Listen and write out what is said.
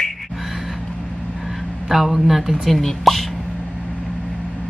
Tawag natin si Nitch.